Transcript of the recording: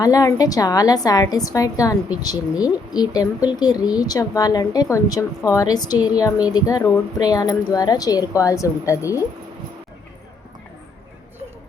చాలా అంటే చాలా సాటిస్ఫైడ్గా అనిపించింది. ఈ టెంపుల్కి రీచ్ అవ్వాలంటే కొంచెం ఫారెస్ట్ ఏరియా మీదుగా రోడ్ ప్రయాణం ద్వారా చేరుకోవాల్సి ఉంటుంది.